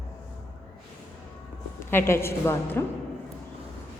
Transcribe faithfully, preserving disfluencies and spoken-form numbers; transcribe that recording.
Attached bathroom.